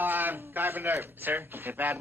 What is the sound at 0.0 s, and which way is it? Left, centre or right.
A man's voice, right.